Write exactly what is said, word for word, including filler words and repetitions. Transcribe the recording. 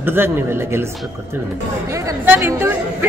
ದೊಡ್ಡದಾಗಿ ನೀವೆಲ್ಲ ಗೆಲ್ಲಿಸ್ಬೇಕು ಅಂತ ವಿನಂತಿ. ನಾನು ಇಂಥ.